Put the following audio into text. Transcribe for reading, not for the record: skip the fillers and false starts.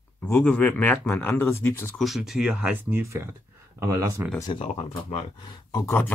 Wohlgemerkt, mein anderes liebstes Kuscheltier heißt Nilpferd. Aber lassen wir das jetzt auch einfach mal. Oh Gott,